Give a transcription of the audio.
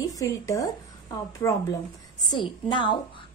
Filter problem. See, now.